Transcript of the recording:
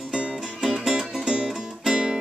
(no speech)